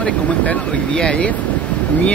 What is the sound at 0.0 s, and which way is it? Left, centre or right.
Speech, centre.